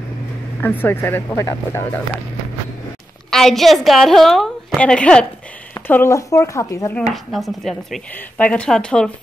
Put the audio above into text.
I'm so excited. Oh my god, oh my god, oh my god, oh my god. I just got home and I got a total of 4 copies. I don't know where Nelson put the other 3, but I got a total of